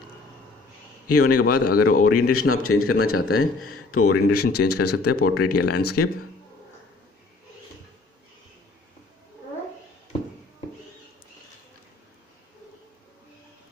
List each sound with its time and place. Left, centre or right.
1.0 s a man's voice: left